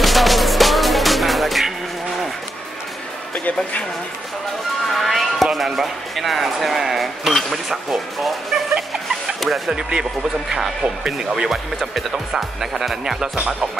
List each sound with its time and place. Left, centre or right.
0.0 s music: centre
3.3 s speech: left
4.9 s music: centre
9.7 s speech: centre
11.1 s speech: centre